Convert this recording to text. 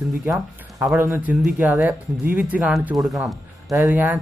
ചിന്തിക്കാം. അവിടെ ഒന്നും ചിന്തിക്കാതെ ജീവിച്ച് കാണിച്ചു കൊടുക്കണം. അതായത് ഞാൻ